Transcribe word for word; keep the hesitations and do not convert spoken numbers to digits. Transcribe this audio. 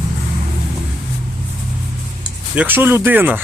Якщо людина